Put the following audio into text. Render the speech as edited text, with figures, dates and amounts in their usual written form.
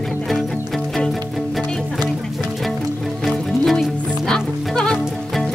Muistatko?